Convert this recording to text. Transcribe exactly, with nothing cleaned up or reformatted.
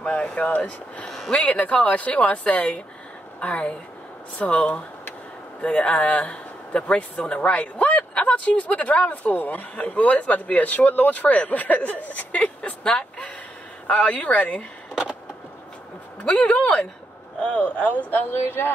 My gosh. We get in the car, she wanna say, all right, so the uh, the brakes is on the right. What? I thought she was with the driving school. Boy, this about to be a short little trip. She's not. Are you ready? What are you doing? Oh, I was I was ready to drive.